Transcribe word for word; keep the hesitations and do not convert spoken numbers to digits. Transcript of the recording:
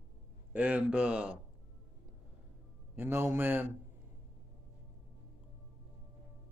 And, uh, you know, man,